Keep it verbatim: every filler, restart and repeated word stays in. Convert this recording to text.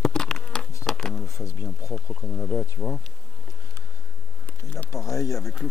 Histoire qu'elle me le fasse bien propre comme là-bas, tu vois. Et là, pareil, avec le